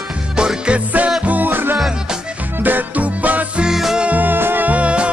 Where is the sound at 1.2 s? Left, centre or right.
Right.